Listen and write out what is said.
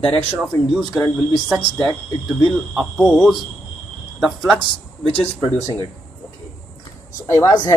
Direction of induced current will be such that it will oppose the flux which is producing it. Okay, so I was